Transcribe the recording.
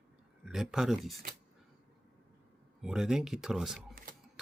레파르디스, 오래된 깃털 화석.